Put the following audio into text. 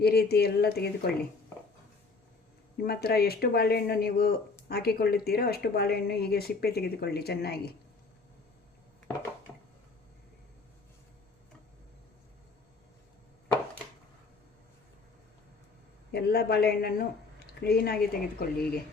ಈ ರೀತಿ ಎಲ್ಲ ತೆಗೆದುಕೊಳ್ಳಿ. ನಿಮ್ಮ ಹತ್ರ ಎಷ್ಟು ಬಾಳೆಹಣ್ಣು ನೀವು ಹಾಕಿಕೊಳ್ಳುತ್ತೀರೋ ಅಷ್ಟು ಬಾಳೆಹಣ್ಣು ಹೀಗೆ ಸಿಪ್ಪೆ ತೆಗೆದುಕೊಳ್ಳಿ ಚೆನ್ನಾಗಿ. ಎಲ್ಲ ಬಾಳೆಹಣ್ಣನ್ನು ಕ್ಲೀನಾಗಿ ತೆಗೆದುಕೊಳ್ಳಿ ಹೀಗೆ.